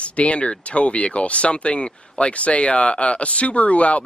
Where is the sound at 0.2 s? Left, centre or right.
Left.